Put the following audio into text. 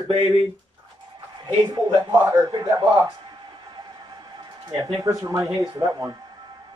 Baby. Hayes pulled that box, or picked that box. Yeah, thank Christopher Money Hayes for that one.